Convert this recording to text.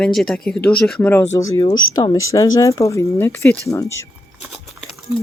Będzie takich dużych mrozów już, to myślę, że powinny kwitnąć.